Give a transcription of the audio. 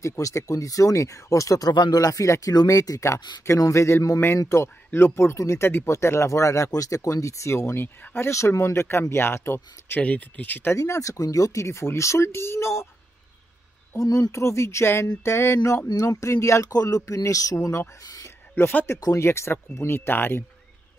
Queste condizioni o sto trovando la fila chilometrica che non vede il momento, l'opportunità di poter lavorare a queste condizioni. Adesso il mondo è cambiato, c'è il reddito di cittadinanza, quindi o tiri fuori il soldino o non trovi gente, no, non prendi al collo più nessuno. Lo fate con gli extracomunitari.